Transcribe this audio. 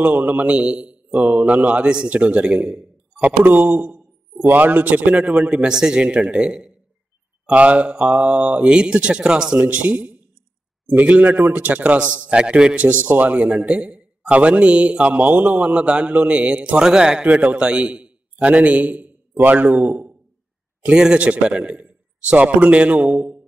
ఉండమని నన్ను ఆదేశించడం జరిగింది. అప్పుడు వాళ్ళు చెప్పినటువంటి మెసేజ్ ఏంటంటే, ఆ ఎయిత్ చక్రాస్ నుంచి మిగిలినటువంటి చక్రాస్ యాక్టివేట్ చేసుకోవాలి అని అంటే అవన్నీ ఆ మౌనం అన్న దాంట్లోనే త్వరగా యాక్టివేట్ అవుతాయి అనని వాళ్ళు క్లియర్గా చెప్పారండి. సో అప్పుడు నేను